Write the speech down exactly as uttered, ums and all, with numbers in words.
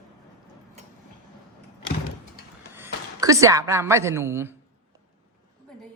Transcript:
คือเสียบน้ำไม่เถอะหนู เป็นได้